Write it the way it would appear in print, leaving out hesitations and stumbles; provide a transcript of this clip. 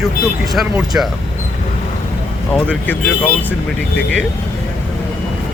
যুক্ত কিষাণ মোর্চা আমাদের কেন্দ্রীয় কাউন্সিল মিটিং থেকে।